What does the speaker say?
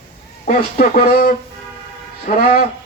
কষ্ট করে সারা।